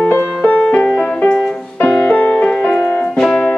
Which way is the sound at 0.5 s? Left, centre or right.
Left.